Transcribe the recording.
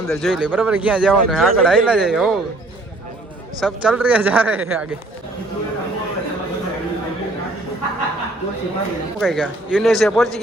અંદર જોઈ લે, બરાબર? ક્યાં જવાનું? આગળ હાઈલા જાય હો. સબ ચલ રહ્યા, જા રહે આગે. કઈ ગયા યુનિવર્સિટી પહોંચી.